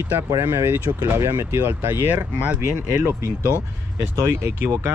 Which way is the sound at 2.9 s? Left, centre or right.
Right.